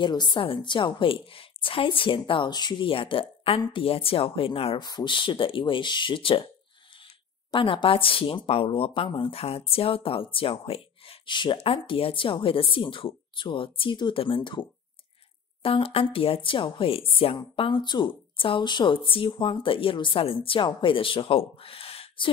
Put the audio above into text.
耶路撒冷教会差遣到叙利亚的安提阿教会那儿服侍的一位使者。巴拿巴请保罗帮忙他教导教会，使安提阿教会的信徒做基督的门徒。当安提阿教会想帮助遭受饥荒的耶路撒冷教会的时候，虽